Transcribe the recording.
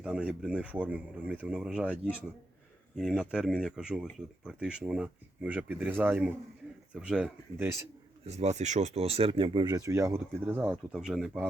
Даної гібридної форми, розумієте, вона вражає дійсно. І на термін, я кажу, ось тут практично вона, ми вже підрізаємо. Це вже десь з 26 серпня ми вже цю ягоду підрізали, тут вже небагато.